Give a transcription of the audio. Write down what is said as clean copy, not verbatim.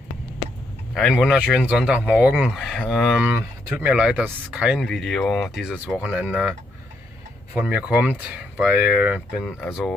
Einen wunderschönen Sonntagmorgen. Tut mir leid, dass kein Video dieses Wochenende von mir kommt, weil bin also.